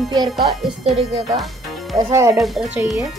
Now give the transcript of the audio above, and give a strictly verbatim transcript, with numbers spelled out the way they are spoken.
Ampere का इस तरीके का ऐसा एडाप्टर चाहिए।